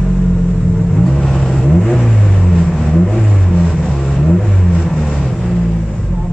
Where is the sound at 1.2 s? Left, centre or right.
Centre.